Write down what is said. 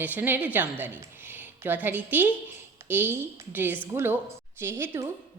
জামদানি। যথারীতি এই ড্রেসগুলো যেহেতু।